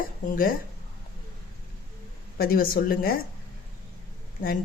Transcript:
உங்கள் பதிவை சொல்லுங்கள். நன்றி.